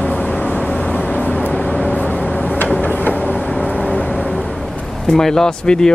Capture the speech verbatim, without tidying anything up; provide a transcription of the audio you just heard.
In my last video,